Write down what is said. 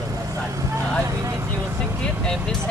I will give you a ticket and this.